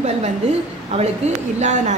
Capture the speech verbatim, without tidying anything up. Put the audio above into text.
பல் வந்து அவளுக்கு இல்லாதனால.